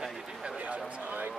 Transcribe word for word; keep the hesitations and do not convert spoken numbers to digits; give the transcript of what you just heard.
You do have these.